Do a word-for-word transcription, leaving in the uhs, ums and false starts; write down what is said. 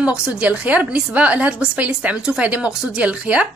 Morceaux ديال الخيار. بالنسبة لهاد الوصفة اللي استعملتو فيها des morceaux ديال الخيار.